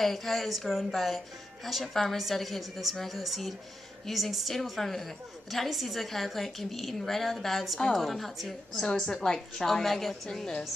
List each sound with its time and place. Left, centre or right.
0.0 s a woman's voice: centre